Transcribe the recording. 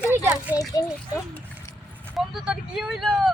বন্ধু, তোর কি হইলো?